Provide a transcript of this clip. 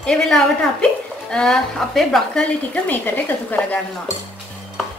ඒ වෙලාවට අපි අපේ බ්‍රොකොලි ටික මේකට එකතු කරගන්නවා.